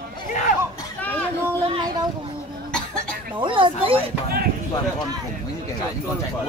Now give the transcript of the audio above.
Ngon lên đây đâu còn đổi lên tí. Toàn con khủng với kể cả những con chạy.